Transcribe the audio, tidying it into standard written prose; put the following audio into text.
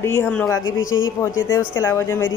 हम लोग आगे पीछे ही पहुँचे थे। उसके अलावा जो मेरी।